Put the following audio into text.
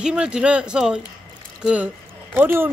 힘을 들여서 그 어려움.